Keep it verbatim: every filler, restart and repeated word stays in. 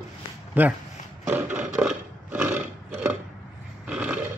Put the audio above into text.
There.